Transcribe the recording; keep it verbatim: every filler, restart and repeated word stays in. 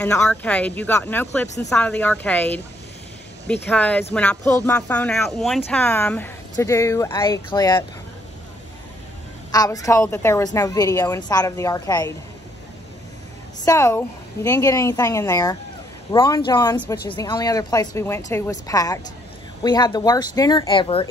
And the arcade, you got no clips inside of the arcade because when I pulled my phone out one time to do a clip, I was told that there was no video inside of the arcade. So you didn't get anything in there. Ron Jon's, which is the only other place we went to, was packed. We had the worst dinner ever.